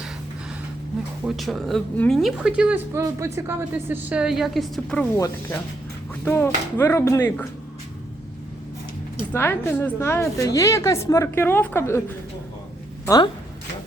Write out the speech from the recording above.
Не хочу. Мені б хотілося поцікавитися ще якістю проводки. Хто виробник? Знаєте, не знаєте? Є якась маркировка? А?